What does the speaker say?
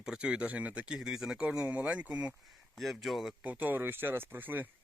Працюють навіть і на таких. Дивіться, на кожному маленькому є бджоли. Повторюю ще раз, пройшли.